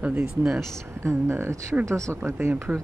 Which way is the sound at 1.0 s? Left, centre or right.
Right.